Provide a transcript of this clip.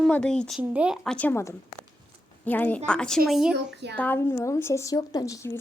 Olmadığı için de açamadım. Yani O yüzden açmayı ses yok yani. Daha bilmiyorum. Ses yoktu önceki.